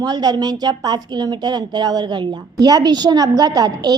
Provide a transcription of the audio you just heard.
Mall दरम्यानच्या 5 kilometre अंतरावर घडला. या भीषण अपघातात एक